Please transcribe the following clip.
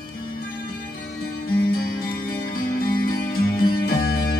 (no speech)